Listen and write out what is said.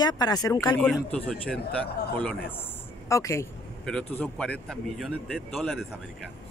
Para hacer un cálculo. 580 colones. Ok. Pero estos son 40 millones de dólares americanos.